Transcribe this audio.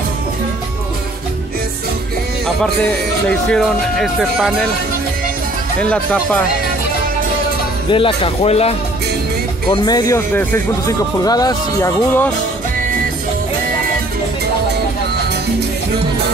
Aparte le hicieron este panel en la tapa de la cajuela con medios de 6.5 pulgadas y agudos.